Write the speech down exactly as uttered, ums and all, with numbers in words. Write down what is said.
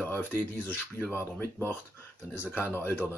A F D dieses Spiel weiter mitmacht, dann ist sie keine Alternative.